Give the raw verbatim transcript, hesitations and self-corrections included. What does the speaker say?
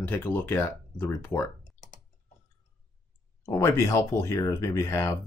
And take a look at the report. What might be helpful here is maybe have